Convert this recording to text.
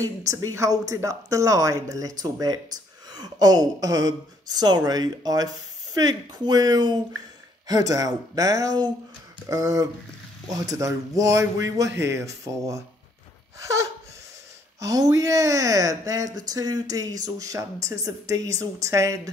Seem to be holding up the line a little bit. Oh, sorry, I think we'll head out now. I don't know why we were here for. Huh. Oh yeah, they're the two diesel shunters of Diesel 10.